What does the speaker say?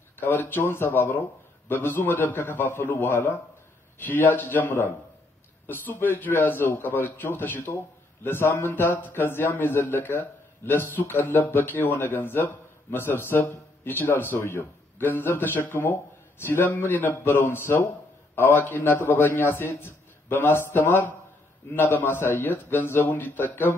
ቀበርቾውን ሰባብረው በብዙ መደብ ከከፋፈሉ በኋላ ሽያጭ ይጀምራሉ። እሱ በእጁ የያዘው ቀበርቾ ተሽጦ ለሳምንታት ከዚያም የዘለቀ ለሱ ቀለብ በቂ የሆነ ገንዘብ መሰብሰብ ይችላል። ሰውየው ገንዘብ ተሸክሞ ሲለምን የነበረውን ሰው አዋቂና ጥበበኛ ሴት በማስተማር እና በማሳየት ገንዘቡ እንዲጠቀም።